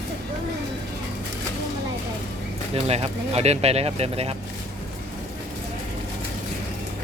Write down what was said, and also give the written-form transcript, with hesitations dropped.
สึกว่าลืมอะไรไป เรื่องอะไรครับ เอาเดินไปเลยครับ เดินไปเลยครับ